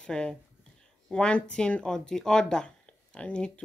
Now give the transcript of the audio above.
One thing or the other I need to.